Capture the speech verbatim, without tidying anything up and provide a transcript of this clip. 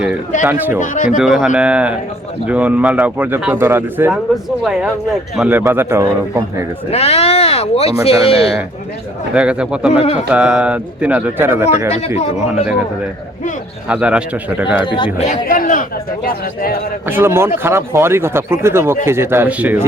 টানছেও, কিন্তু এখানে যখন মালটা পর্যাপ্ত ধরা দিছে, মানে বাজারটাও কম হয়ে গেছে। কমের কারণে দেখা গেছে প্রথম এক সপ্তাহ তিন হাজার চার হাজার টাকা বিক্রি হতো, ওখানে দেখা গেছে যে হাজার আটশো টাকা বিক্রি হয়। আসলে মন খারাপ হওয়ারই কথা প্রকৃতপক্ষে যেটা আর কি। অবশ্যই।